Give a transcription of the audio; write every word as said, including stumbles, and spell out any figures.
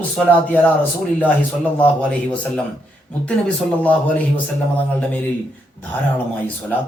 സ്വലാത്തി അലാ റസൂലില്ലാഹി സ്വല്ലല്ലാഹു അലൈഹി വസല്ലം, മുത്തുനബി സ്വല്ലല്ലാഹു അലൈഹി വസല്ലം തങ്ങളുടെ മേലിൽ ധാരാളമായി സ്വലാത്ത്.